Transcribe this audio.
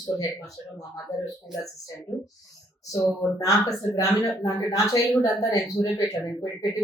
School head master, మా mother school assistant. So నాకు అసలు గ్రామీణ, నాకు నా చైల్డ్హుడ్ అంతా నేను సూర్యాపేటలో, నేను పెట్టి.